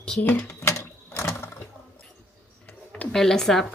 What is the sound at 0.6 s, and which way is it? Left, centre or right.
Ratchet, left.